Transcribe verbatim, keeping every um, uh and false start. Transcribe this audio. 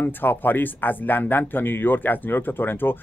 تا پاریس، از لندن تا نیویورک، از نیویورک تا تورنتو.